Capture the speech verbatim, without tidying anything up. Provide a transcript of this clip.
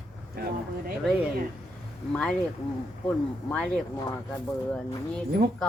ครับ หมอเบอร์ใด เลย เนี่ย หมายเลขพุ่นหมายเลขหมอก็เบอร์ยี่สิบเก้า.